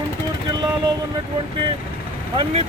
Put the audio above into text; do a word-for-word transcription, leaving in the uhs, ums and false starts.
గుంటూరు జిల్లాలో ఉన్నటువంటి అన్ని.